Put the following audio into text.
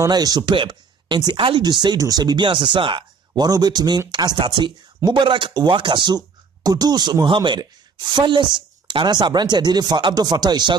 No yɛ superb, nti Alidu Seidu, sɛ biribi ansesa a, wɔn bɛtumi astart. Mubarak Wakaso, Kudus Muhammed, Felix anaasɛ aberanteɛ de fa Abdul Fatah.